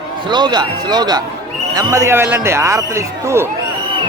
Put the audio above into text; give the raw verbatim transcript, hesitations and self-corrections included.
స్లోగా స్లోగా నెమ్మదిగా వెళ్ళండి, హారతులు ఇస్తూ.